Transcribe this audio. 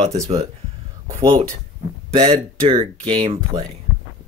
About this, but quote, better gameplay.